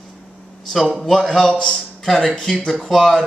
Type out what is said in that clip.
So what helps kind of keep the quad